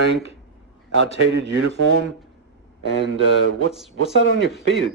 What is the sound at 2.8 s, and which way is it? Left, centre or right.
A man's voice, left.